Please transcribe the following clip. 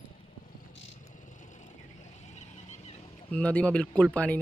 નદીમાં બિલકુલ પાણી.